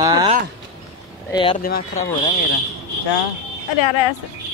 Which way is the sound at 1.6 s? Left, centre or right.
Left.